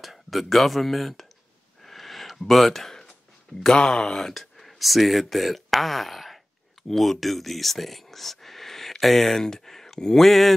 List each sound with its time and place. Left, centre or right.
0.0 s speech: centre
1.8 s gasp: centre
3.6 s speech: left; by 10.5 s centre